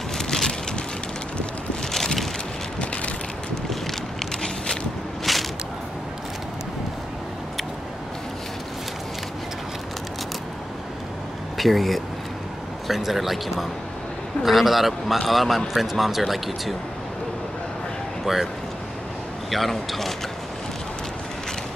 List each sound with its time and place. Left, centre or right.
0.2 s vehicle: centre
5.3 s a sound: centre
11.5 s a man's voice: centre
18.2 s speech: centre
19.5 s a man's voice: centre